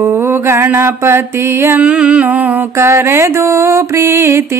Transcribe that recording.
ಗಣಪತಿಯನ್ನು ಕರೆದು ಪ್ರೀತಿ.